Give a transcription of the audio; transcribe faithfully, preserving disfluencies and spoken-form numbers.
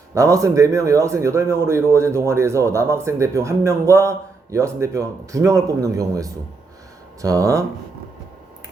남학생 네 명, 여학생 여덟 명으로 이루어진 동아리에서 남학생 대표 한 명과 여학생 대표 두 명을 뽑는 경우의 수. 자.